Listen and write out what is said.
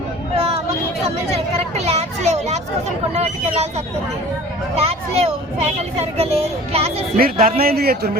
మాకు సంబంధించిన correct labs లేవు. ల్యాబ్స్ కోసం కొండగట్టుకు వెళ్ళాల్సి వస్తుంది. ల్యాబ్స్ లేవు, ఫ్యాకల్టీ సరిగ్గా లేరు, క్లాసెస్. మీరు ధర్నా ఎందుకు చేస్తారు?